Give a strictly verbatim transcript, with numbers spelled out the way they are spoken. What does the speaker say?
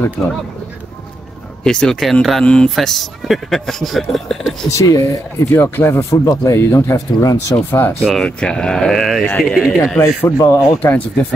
O'clock. He still can run fast. You see, uh, if you're a clever football player, you don't have to run so fast. Okay. You can play football all kinds of different.